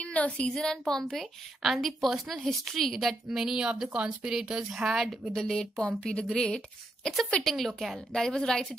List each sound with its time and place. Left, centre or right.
0.0 s a woman's voice: left
0.6 s a woman's voice: centre
1.1 s a woman's voice: centre
3.3 s speech: centre
5.3 s a woman's voice: centre
8.1 s a woman's voice: centre